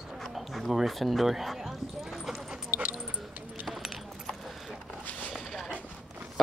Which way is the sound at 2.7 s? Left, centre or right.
Right.